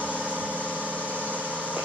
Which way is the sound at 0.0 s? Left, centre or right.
Right.